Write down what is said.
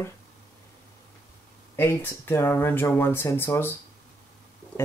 8 TeraRanger 1 sensors.